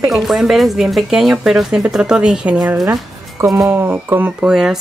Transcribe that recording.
Como pueden ver, es bien pequeño, pero siempre trato de ingeniarla como poder.